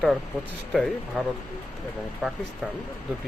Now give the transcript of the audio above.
প্রচেষ্টায় ভারত এবং পাকিস্তান দুটি।